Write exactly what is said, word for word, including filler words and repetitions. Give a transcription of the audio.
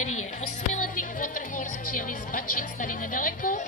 Je osmiletý Quarter Horse, přijeli z Bačic tady nedaleko.